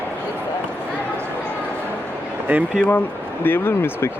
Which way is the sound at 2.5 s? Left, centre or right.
Right.